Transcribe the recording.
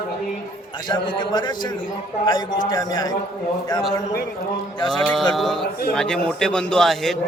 अशा गोष्टी बऱ्याचशा काही गोष्टी आम्ही आहेत त्या आपण त्यासाठी करतो. माझे मोठे बंधू आहेत.